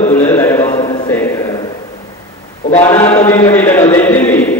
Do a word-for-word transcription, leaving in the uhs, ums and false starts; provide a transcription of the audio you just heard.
තුළ වැඩවසන සේක. ඔබ අනාථ වීමට ඉඩ නොදෙන්නෙමි.